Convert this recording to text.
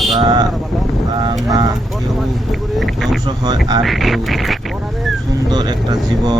তা না, কেউ ধ্বংস হয় আর কেউ সুন্দর একটা জীবন।